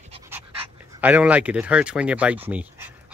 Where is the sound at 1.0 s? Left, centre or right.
Centre.